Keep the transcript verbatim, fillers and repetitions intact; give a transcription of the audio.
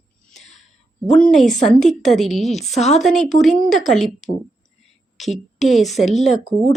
உன்னை சந்தித்ததில் சாதனை புரிந்த களிப்பு. கிட்டே செல்ல கூட.